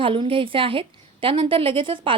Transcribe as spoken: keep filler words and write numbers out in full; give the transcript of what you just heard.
घालून घ्यायचे आहेत. त्यानंतर लगेचच पालक.